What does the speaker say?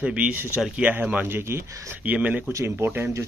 से 20 चरखियाँ है मांझे की। ये मैंने कुछ इंपॉर्टेंट जो